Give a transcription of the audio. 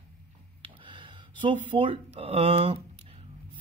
So for